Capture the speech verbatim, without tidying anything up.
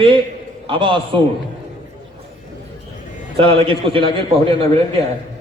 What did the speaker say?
आबा सूळ. चला, लगेच कुस्ती लागेल. पाहुण्यांना विनंती आहे.